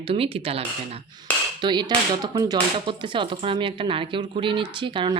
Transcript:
একদমই তিতা লাগবে না। তো এটা যতক্ষণ জলটা পড়তেছে ততক্ষণ আমি একটা নারকেল কুড়িয়ে নিচ্ছি, কারণ।